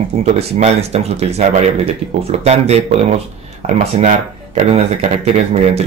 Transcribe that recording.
Punto decimal necesitamos utilizar variables de tipo flotante. Podemos almacenar cadenas de caracteres mediante el